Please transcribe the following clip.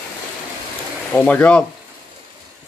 Oh my god.